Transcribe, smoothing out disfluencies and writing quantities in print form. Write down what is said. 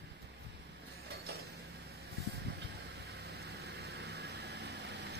(no speech)